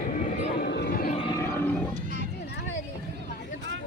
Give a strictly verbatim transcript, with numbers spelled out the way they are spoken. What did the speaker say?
કાચું ના હોય.